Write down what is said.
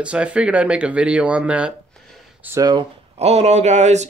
So I figured I'd make a video on that. So all in all, guys,